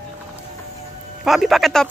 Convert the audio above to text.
Kok Abi pakai topi?